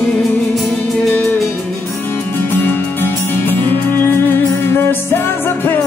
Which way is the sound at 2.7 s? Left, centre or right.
Left.